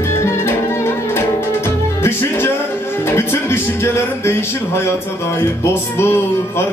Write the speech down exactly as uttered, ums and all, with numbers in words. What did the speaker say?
Düşünce, bütün düşüncelerin değişir hayata dair. Dostluk,